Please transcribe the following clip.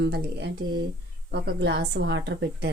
అంటే ఒక glass water పెట్టాను.